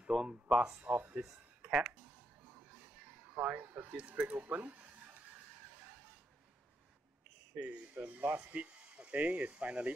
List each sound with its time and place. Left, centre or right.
0.1 s a sound: centre
0.6 s speech: right
1.2 s speech: centre
3.3 s speech: right
7.5 s speech: right
8.6 s speech: right